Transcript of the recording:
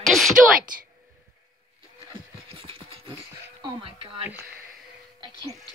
Just do it! Oh my god. I can't.